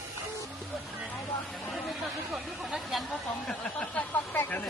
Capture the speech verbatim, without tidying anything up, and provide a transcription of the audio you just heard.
เป็นส่วนที่ของนักเขียนผสมแป๊กแป๊ก